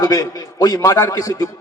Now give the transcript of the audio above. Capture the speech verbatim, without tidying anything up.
করবে, ওই মার্ডার কেসে যুক্ত।